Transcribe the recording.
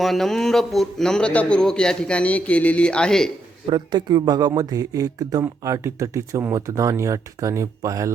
नम्रतापूर्वक या ठिकाणी केलेली आहे. प्रत्येक विभागामध्ये एकदम अटीतटीचं मतदान या ठिकाणी पाहायला.